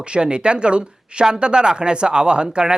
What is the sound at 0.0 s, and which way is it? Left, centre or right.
Speech, right.